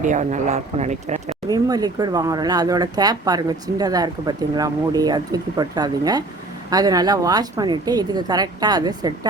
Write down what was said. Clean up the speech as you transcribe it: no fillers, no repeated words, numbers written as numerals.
நல்லாயிருக்கும்னு நினைக்கிறேன். Vim liquid வாங்குறோம்ல, அதோட கேப் பாருங்கள், சின்னதாக இருக்குது பார்த்தீங்களா மூடி, அது தூக்கி போட்டுறாதீங்க. அதை நல்லா வாஷ் பண்ணிவிட்டு இதுக்கு கரெக்டாக அது செட்.